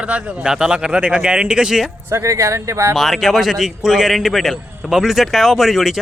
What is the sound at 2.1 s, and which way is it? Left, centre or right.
Speech, right.